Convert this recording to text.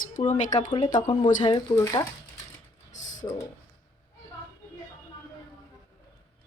পুরো মেকআপ হলে তখন বোঝা যাবে পুরোটা। সো।